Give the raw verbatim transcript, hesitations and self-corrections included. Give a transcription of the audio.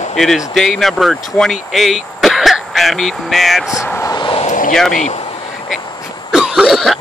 It is day number twenty-eight. I'm eating gnats. Yummy.